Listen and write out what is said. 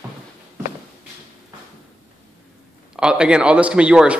Again, all this can be yours.